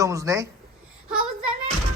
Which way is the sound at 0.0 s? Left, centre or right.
Centre.